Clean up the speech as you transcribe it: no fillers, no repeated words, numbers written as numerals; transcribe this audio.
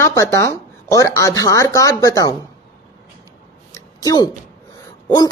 पता और आधार कार्ड बताऊं। क्यों? उनका।